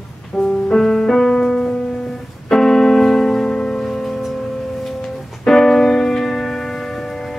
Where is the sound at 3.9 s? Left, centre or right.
Centre.